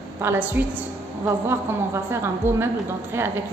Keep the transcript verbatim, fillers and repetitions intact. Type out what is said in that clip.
Par la suite, on va voir comment on va faire un beau meuble d'entrée avec.